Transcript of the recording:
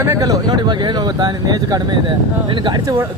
ಕಡಿಮೆ ಕೆಲವು ನೋಡಿ, ಇವಾಗ ಏನು ಗೊತ್ತಾ, ನಿನ್ನ ಏಜ್ ಕಡಿಮೆ ಇದೆ, ನಿನ್ನ ಗಾಡಿ.